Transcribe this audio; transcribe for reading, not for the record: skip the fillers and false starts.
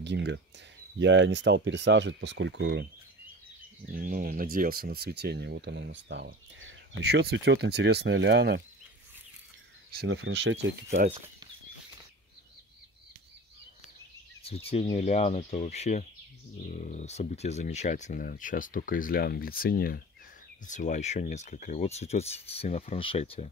Гинга. Я не стал пересаживать, поскольку, ну, надеялся на цветение. Вот оно настало. А еще цветет интересная лиана. Синофраншетия китайская. Цветение лиан — это вообще событие замечательное. Сейчас только из лиан глициния зацвела еще несколько. И вот цветет синофраншетия.